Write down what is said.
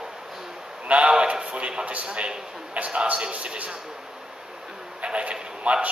Now I can fully participate as ASEAN citizen, and I can do much.